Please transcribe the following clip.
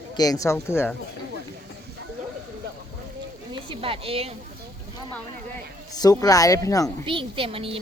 แกงสองเทื่อ อันนี้ 10 บาทเอง มาเหมาหน่อยด้วย สุกหลายเลยพี่น้อง ปิ้งเต็มอันนี้